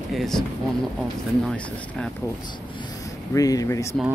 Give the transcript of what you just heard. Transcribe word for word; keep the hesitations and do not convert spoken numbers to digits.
Is one of the nicest airports. Really, really smart.